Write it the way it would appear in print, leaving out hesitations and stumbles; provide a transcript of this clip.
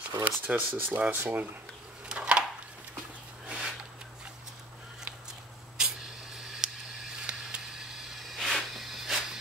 So let's test this last one.